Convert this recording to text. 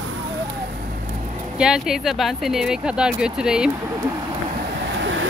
Gel teyze, ben seni eve kadar götüreyim.